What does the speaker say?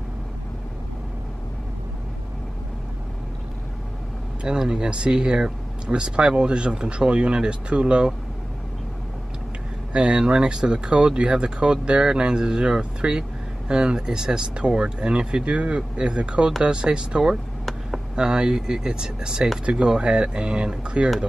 And then you can see here the supply voltage of control unit is too low. And right next to the code, you have the code there, 9003, and it says stored. And if the code does say stored, it's safe to go ahead and clear the